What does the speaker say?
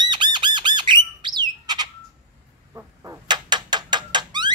(no speech)